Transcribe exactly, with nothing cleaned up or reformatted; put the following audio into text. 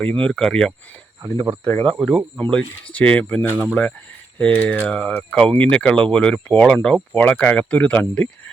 അറിയുന്നവർക്കറിയാം അതിന്റെ പ്രത്യേകത. ഒരു നമ്മൾ പിന്നെ നമ്മളെ കവുങ്ങിന്റെയൊക്കെ ഉള്ളതുപോലെ ഒരു പോളുണ്ടാവും, പോളക്കകത്തൊരു തണ്ട്.